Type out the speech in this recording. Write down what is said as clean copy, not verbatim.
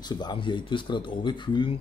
Zu warm hier, ich tue es gerade runterkühlen.